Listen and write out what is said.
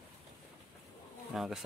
Mga.